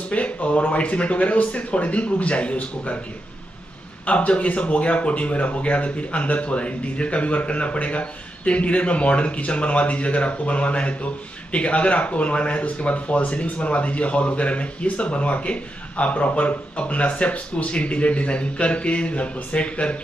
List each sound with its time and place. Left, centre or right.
0.1 s speech: left
4.0 s speech: left